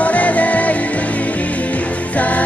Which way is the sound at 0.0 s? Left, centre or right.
Left.